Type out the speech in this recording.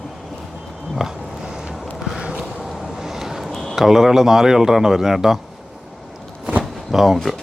കളറുകൾ 4 കളറാണ് വരുന്നത് കേട്ടോ. നമുക്ക്.